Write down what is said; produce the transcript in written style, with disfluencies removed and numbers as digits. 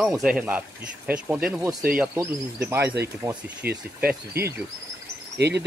Zé Renato, respondendo você e a todos os demais aí que vão assistir esse fast video, ele.